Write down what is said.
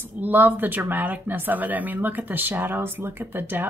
Love the dramaticness of it. I mean, look at the shadows, look at the depth.